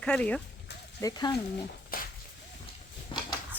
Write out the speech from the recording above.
ખરી હો, દેખાણું.